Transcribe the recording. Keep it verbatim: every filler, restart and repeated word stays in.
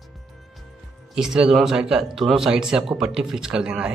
इस तरह दोनों साइड का दोनों साइड से आपको पट्टी फिक्स कर देना है।